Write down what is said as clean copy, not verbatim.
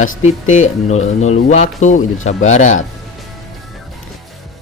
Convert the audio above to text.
19.00 waktu Indonesia Barat.